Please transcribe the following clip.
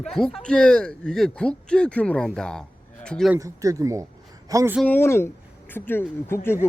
이게 국제 규모로 한다. 축구장 국제 규모. 황승호는 국제 규모.